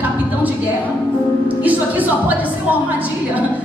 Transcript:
Capitão de guerra. Isso aqui só pode ser uma armadilha.